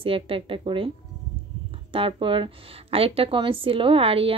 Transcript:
একটা একটা করে। তারপর আরেকটা কমেন্টস ছিল, আরিয়ান।